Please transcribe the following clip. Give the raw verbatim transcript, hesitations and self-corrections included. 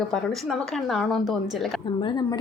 പറഞ്ഞു. പക്ഷെ നമുക്ക് നാണമെന്ന് തോന്നിച്ചില്ല. നമ്മൾ നമ്മുടെ.